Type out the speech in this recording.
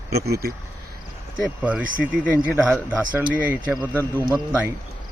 प्रकृती? ते परिस्थिती त्यांची ढासळली आहे, याच्याबद्दल दुमत नाही.